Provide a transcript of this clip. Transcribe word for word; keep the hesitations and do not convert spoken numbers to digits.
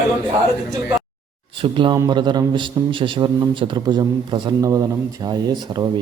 శుక్లాంబరధరం విష్ణుం శశివర్ణం చతుర్భుజం ప్రసన్నవదనం ధ్యాయే సర్వ.